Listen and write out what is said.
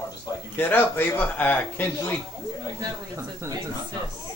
Get up, Ava. Kinsley. That one it says big sis.